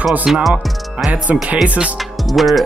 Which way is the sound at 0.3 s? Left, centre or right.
Centre.